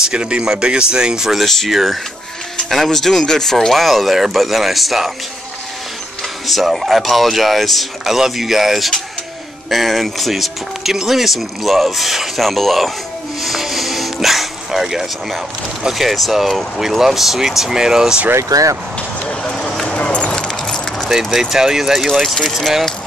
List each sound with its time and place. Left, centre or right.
0.0 s speech: centre
6.4 s speech: centre
13.4 s music: centre
15.9 s speech: centre
19.2 s speech: centre
20.0 s keys jangling: left
21.1 s speech: centre